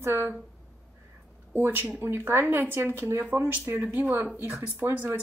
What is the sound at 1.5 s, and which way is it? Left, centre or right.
Speech, right.